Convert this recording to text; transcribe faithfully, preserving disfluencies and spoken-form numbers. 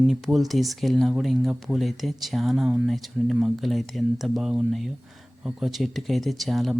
ఇన్ని పూలు తీసుకెళ్ళినా కూడా ఇంకా పూలు అయితే చాలా ఉన్నాయి చూడండి. మొగ్గలు అయితే ఎంత బాగున్నాయో. ఒక్కో చెట్టుకైతే చాలా.